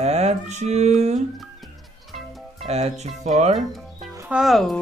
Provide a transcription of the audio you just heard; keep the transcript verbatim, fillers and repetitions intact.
H, H for house.